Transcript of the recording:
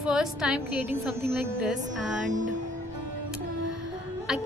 First time creating something like this, and I